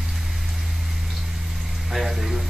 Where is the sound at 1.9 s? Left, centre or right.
Centre.